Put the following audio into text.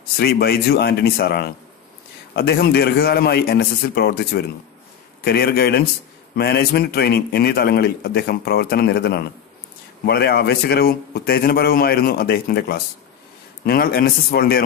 ശ്രീ ബൈജു ആന്റണി സാറാണ്. അദ്ദേഹം ദീർഘകാലമായി NSSൽ പ്രവർത്തിച്ചു വരുന്നു. Career guidance, management training എന്നീ തലങ്ങളിൽ അദ്ദേഹം പ്രവർത്തന നിരതനാണ്. വളരെ ആവേശകരവും ഉത്തേജനപരവുമായിരുന്നു അദ്ദേഹത്തിന്റെ ക്ലാസ്. ഞങ്ങൾ NSS volunteer.